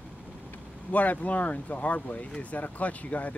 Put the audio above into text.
What I've learned the hard way is that a clutch, you got